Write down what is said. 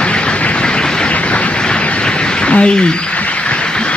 Aí.